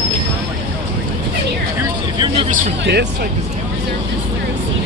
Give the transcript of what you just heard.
If you're nervous for this, like.